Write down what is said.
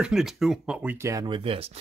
We're going to do what we can with this.